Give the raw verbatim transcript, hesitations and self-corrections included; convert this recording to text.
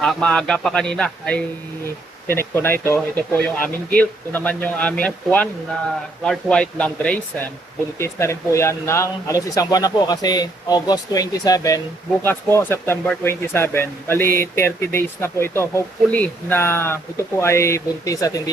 Ah, maaga pa kanina ay tinek ko na ito. Ito po yung aming gilt. Ito naman yung aming F one na large white landrace. And buntis na rin po yan ng halos isang buwan na po kasi August twenty-seven. Bukas po, September twenty-seven. Bali, thirty days na po ito. Hopefully na ito po ay buntis at hindi